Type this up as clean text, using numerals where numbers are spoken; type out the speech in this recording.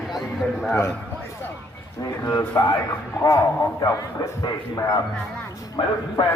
หนึ่งนะครับ นี่คือสายพ่อของเจ้าเพชรเอกนะครับหมายเลข8